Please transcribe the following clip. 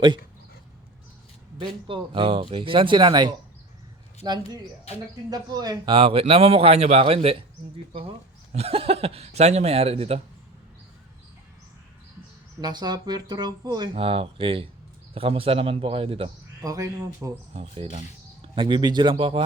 Uy, Ben po. Ben, okay. Saan si nanay? Po. Nandi, anak tinda po eh. Ah, okay. Namamukha niyo ba ako? Hindi. Hindi pa ho. Saan niyo may-ari dito? Nasa Puerto raw po eh. Ah, okay. So, kamusta naman po kayo dito? Okay naman po. Okay lang. Nagbibideo lang po ako ha.